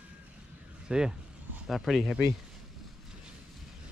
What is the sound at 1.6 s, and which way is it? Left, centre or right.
Speech, centre.